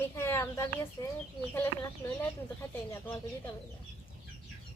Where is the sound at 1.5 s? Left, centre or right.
Centre.